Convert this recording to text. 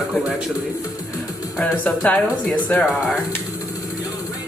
Cool, actually. Are there subtitles? Yes, there are.